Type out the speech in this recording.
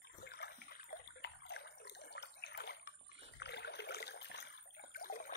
(no speech)